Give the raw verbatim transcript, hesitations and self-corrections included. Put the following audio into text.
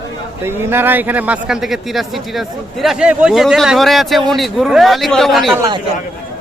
তো ইনারা এখানে মাঝখান থেকে তিরাশি তিরাশি। তিরাশি বলছে। গরু তো ধরে আছে উনি, গরুর মালিক তো উনি।